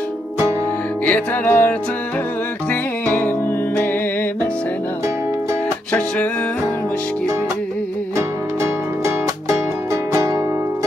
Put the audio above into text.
Yeter artık değil mi mesela, şaşırmış gibi.